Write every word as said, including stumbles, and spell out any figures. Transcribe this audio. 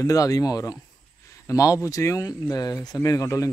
ரெண்டு தான் அதிகமாக வரும். இந்த மாவு பூச்சியும் இந்த செம்பேன் கண்ட்ரோலையும்.